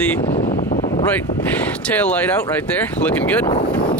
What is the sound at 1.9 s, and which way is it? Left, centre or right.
Speech, centre.